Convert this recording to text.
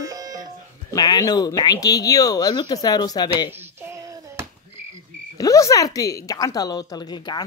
Macano macankeygiyo aad lugta saaroosabe, lagu saartay gacantaa loogu talagalay gacan.